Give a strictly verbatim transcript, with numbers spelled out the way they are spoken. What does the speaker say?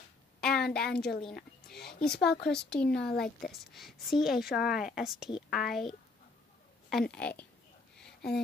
And Angelina. You spell Christina like this: C H R I S T I N A. And then